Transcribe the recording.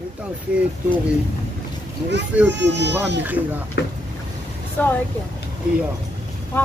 Muxu tan fe toxi, muxu fe to muxu xa mixie ra. So, ok. Iyo.